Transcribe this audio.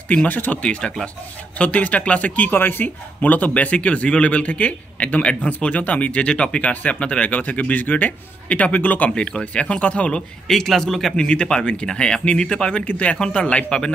3 মাসে 36টা ক্লাস। 36টা ক্লাসে কী করাইছি? মূলত বেসিকের জিরো লেভেল থেকে একদম অ্যাডভান্স পর্যন্ত আমি যে যে টপিক আসছে আপনাদের 11 থেকে 20 গ্রেডে, এই টপিকগুলো কমপ্লিট করেছি। এখন কথা হলো, এই ক্লাসগুলোকে আপনি নিতে পারবেন কিনা? হ্যাঁ, আপনি নিতে পারবেন, কিন্তু এখন তার লাইভ পাবেন না।